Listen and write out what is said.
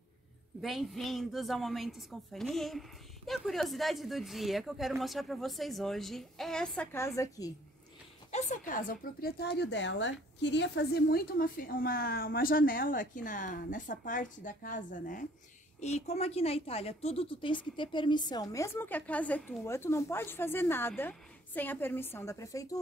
Bem-vindos ao Momentos com Fani. E a curiosidade do dia que eu quero mostrar para vocês hoje é essa casa aqui. Essa casa, o proprietário dela queria fazer muito uma janela aqui nessa parte da casa, né? E como aqui na Itália tudo tu tens que ter permissão, mesmo que a casa é tua, tu não pode fazer nada sem a permissão da prefeitura.